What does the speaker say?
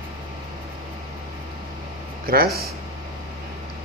Keras.